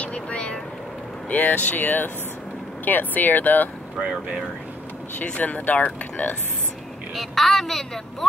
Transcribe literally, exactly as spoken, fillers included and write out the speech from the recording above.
Baby bear. Yeah, she is. Can't see her though. Bear bear. She's in the darkness. Yeah. And I'm in the